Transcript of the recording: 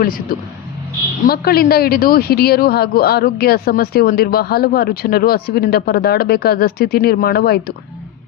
ಗೊಳಿಸಿತು. ಮಕ್ಕಳಿಂದ ಹಿಡಿದು ಹಿರಿಯರು ಹಾಗೂ ಆರೋಗ್ಯ ಸಮಸ್ಯೆ ಹೊಂದಿರುವ ಹಲವಾರು ಜನರು ಹಸಿವಿನಿಂದ ಪರದಾಡಬೇಕಾದ ಸ್ಥಿತಿ ನಿರ್ಮಾಣವಾಯಿತು.